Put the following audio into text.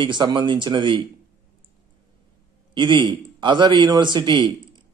సంబంధించినది. ఇది other university.